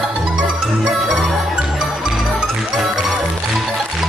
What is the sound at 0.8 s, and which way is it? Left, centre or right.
Music, centre.